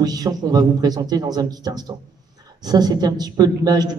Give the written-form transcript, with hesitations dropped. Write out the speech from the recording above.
Qu'on va vous présenter dans un petit instant. Ça, c'était un petit peu l'image du